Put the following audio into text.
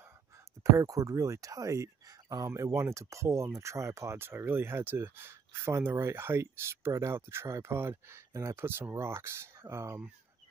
The paracord really tight, it wanted to pull on the tripod, so I really had to find the right height, spread out the tripod, and I put some rocks.